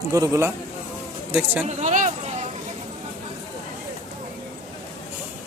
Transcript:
গরুগুলা দেখছেন।